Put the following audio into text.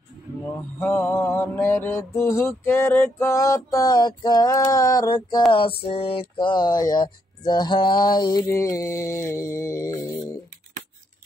মোহনের দুঃখের কথা কার কাছে কয়া যাই রে।